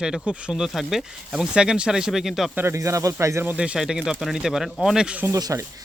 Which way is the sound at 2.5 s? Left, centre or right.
Right.